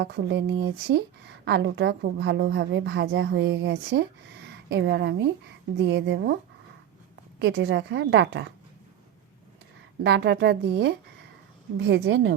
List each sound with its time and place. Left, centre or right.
0.0 s a woman's voice: right
7.3 s a woman's voice: right
10.0 s a woman's voice: right